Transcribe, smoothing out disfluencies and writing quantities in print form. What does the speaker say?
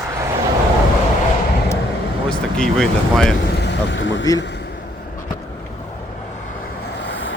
Ось такий вигляд має автомобіль.